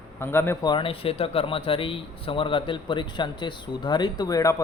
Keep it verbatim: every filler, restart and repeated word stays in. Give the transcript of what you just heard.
हंगामी फवारणी क्षेत्र कर्मचारी संवर्गातील परीक्षांचे सुधारित वेळापत्रक.